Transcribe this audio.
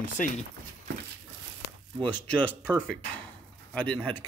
See, was just perfect. I didn't have to